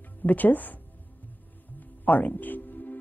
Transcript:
which is orange.